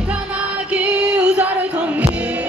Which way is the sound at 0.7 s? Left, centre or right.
Centre.